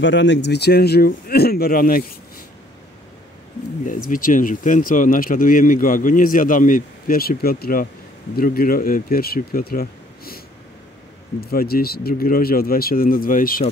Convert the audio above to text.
Baranek zwyciężył, baranek zwyciężył. Ten, co naśladujemy go, a go nie zjadamy. 1 Piotra, 1 Piotra, 20, drugi rozdział, 21 do 20.